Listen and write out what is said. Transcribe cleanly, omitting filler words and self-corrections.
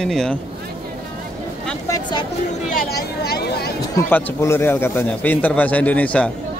Ini ya. 4 10 rial, ayo ayo ayo. 4 10 rial katanya. Pinter bahasa Indonesia.